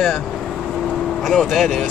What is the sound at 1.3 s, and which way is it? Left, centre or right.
Speech, centre.